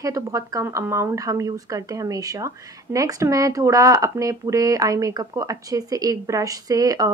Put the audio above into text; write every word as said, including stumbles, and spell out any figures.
है, तो बहुत कम अमाउंट हम यूज़ करते हैं हमेशा। नेक्स्ट मैं थोड़ा अपने पूरे आई मेकअप को अच्छे से एक ब्रश से।